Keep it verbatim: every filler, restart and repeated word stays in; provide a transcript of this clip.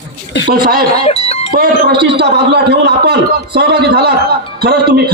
पण साहेब, पद प्रतिष्ठा बाजूला ठेवून आपण सहभागी झालात, खरंच तुम्ही.